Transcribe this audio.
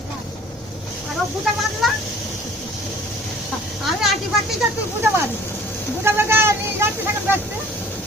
আর ও বুটা বাঁধলা, আমি আটি বাটি যাচ্ছি, বুটা বাঁধি, বুটা বেঁধে নিয়ে যাচ্ছি সেখানে ব্যস্ত।